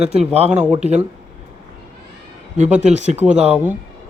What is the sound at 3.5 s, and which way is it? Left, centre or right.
Speech, centre.